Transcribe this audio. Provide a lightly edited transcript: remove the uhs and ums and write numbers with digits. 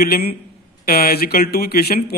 Lim is equal to equation.